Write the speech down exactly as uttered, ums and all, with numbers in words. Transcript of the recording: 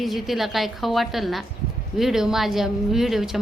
जी तिला काय खाऊ वाटेल ना, व्हिडिओ माझ्या व्हिडिओच्या.